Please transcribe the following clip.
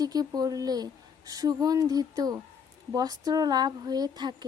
পরলে সুগন্ধিত বস্ত্র লাভ হয়ে থাকে।